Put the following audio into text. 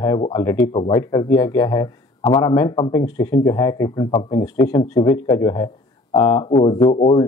है वो already provide कर दिया गया है। हमारा main pumping station जो है Clifton pumping station sewerage का जो है वो जो ओल्ड